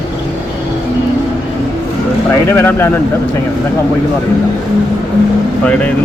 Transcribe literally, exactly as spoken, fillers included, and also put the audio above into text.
Friday വരാൻ plan ഉണ്ട്, പക്ഷേ എന്തൊക്കെ സംഭവിക്കുന്നു അറിയില്ല. ഫ്രൈഡേ.